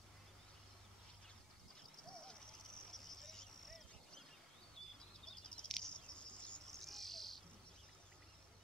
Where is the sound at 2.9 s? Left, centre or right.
Centre.